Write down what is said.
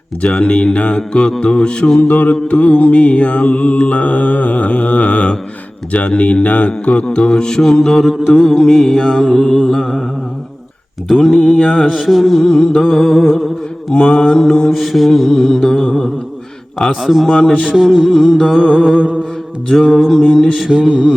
জানি না কত সুন্দর তুমি আল্লাহ, জানি না কত সুন্দর তুমি আল্লাহ। দুনিয়া সুন্দর, মানুষ সুন্দর, আসমান সুন্দর, জমিন সুন্দর।